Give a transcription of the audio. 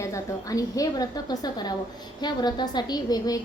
जातं आणि हे व्रत कसं करावं, ह्या व्रतासाठी वेगवेगळे.